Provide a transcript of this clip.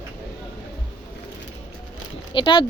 এটা।